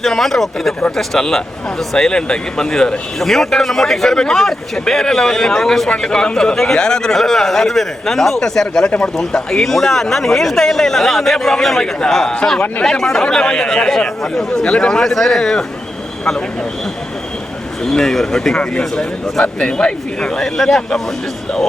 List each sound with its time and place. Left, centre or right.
0.0 s a man's voice: centre
17.8 s a man's voice: centre